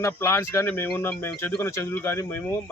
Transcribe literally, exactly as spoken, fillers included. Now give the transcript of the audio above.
Plans కానీ, మేమున్న మేము చదువుకున్న చదువులు కానీ మేము.